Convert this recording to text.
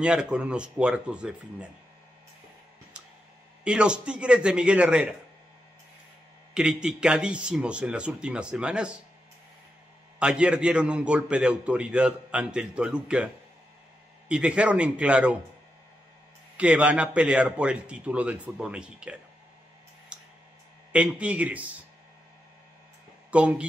Soñar con unos cuartos de final. Y los Tigres de Miguel Herrera, criticadísimos en las últimas semanas, ayer dieron un golpe de autoridad ante el Toluca y dejaron en claro que van a pelear por el título del fútbol mexicano. En Tigres, con